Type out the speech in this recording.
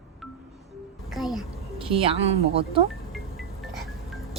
거야. 기양 먹었어?